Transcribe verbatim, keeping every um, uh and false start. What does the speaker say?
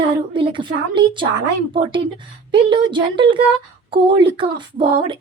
వీళ్ళకి ఫ్యామిలీ చాలా ఇంపార్టెంట్. వీళ్ళు జనరల్గా cold, cough, over.